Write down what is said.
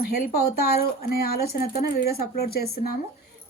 Help అవుతారు అనే ఆలోచనతోనే వీడియోస్ అప్లోడ్ చేస్తున్నాము.